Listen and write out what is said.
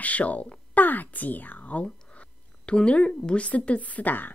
手大脚. 돈을 물 쓰듯 쓰다.